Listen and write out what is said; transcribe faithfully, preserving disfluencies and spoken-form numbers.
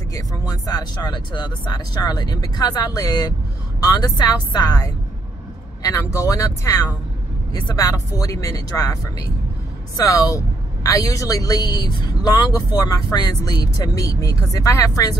To get from one side of Charlotte to the other side of Charlotte. And because I live on the south side and I'm going uptown, it's about a forty minute drive for me. So I usually leave long before my friends leave to meet me, because if I have friends